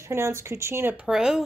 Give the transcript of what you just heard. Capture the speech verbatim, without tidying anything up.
Pronounced CucinaPro.